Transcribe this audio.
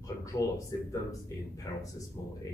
Control of symptoms in paroxysmal